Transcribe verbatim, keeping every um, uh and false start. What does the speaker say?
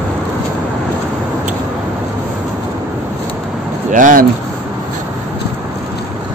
Yan.